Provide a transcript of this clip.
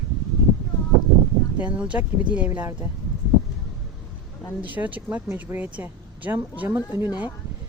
Dayanılacak gibi değil evlerde. Yani dışarı çıkmak mecburiyeti. Camın önüne.